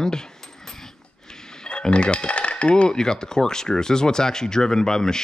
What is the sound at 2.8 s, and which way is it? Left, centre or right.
Speech, left.